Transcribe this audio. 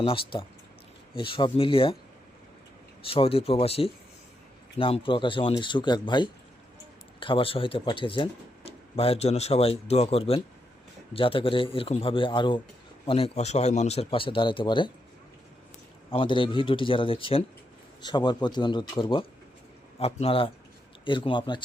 নাস্তা, এই সব মিলিয়ে সৌদি প্রবাসী নাম প্রকাশে অনিচ্ছুক এক ভাই খাবার সহায়তা পাঠিয়েছেন। ভাইয়ের জন্য সবাই দোয়া করবেন, যাতে করে এরকমভাবে আরও অনেক অসহায় মানুষের পাশে দাঁড়াতে পারে। আমাদের এই ভিডিওটি যারা দেখছেন সবার প্রতি অনুরোধ করব, আপনারা এরকম আপনার।